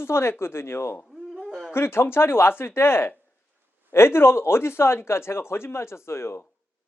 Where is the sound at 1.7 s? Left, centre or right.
Left.